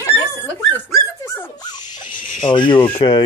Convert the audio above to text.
Look at this. Look at this little. Oh, you're okay.